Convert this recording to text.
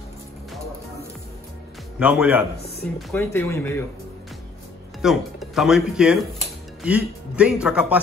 Dá uma olhada. 51,5. Então, tamanho pequeno e dentro a capacidade.